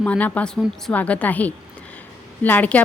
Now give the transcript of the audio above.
मनापासून स्वागत आहे. लाडक्या.